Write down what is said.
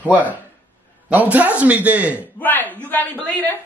What? Don't touch me then. Right. You got me bleeding?